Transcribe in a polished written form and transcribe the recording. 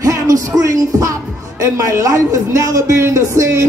Hamstring pop, and my life has never been the same.